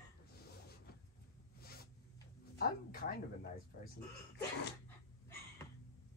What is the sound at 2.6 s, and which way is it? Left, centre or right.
Speech, left.